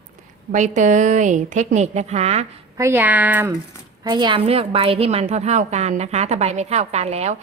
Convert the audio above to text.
ใบเตยเทคนิคนะคะ พยายามเลือกใบที่มันเท่าๆกันนะคะ ถ้าใบไม่เท่ากันแล้ว